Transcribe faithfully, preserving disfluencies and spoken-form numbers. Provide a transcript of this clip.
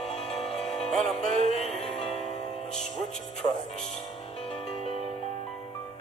And I made a switch of tracks.